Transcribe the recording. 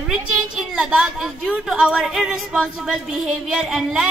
Every change in Ladakh is due to our irresponsible behavior and lack.